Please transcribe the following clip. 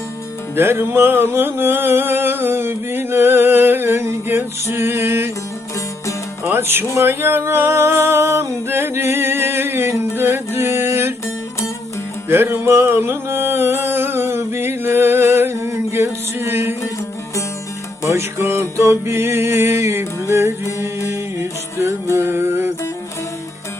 Dermanını bilen gelsin. Açma yaram derindedir. Dermanını bilen gelsin. Başka tabipler isteme.